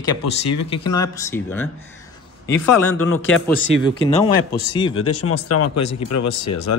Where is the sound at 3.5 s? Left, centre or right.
Centre.